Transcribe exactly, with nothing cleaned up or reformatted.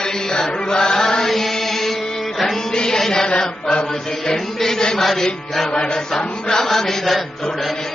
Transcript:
அருள்வாயே. கண்டிய பவுசு எண்டிசை மதிக்கவட சம்பிரமமிதத்துடனே.